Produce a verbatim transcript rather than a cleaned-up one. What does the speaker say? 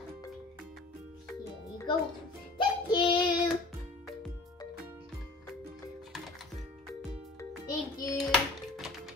Here you go. Thank you. Thank you.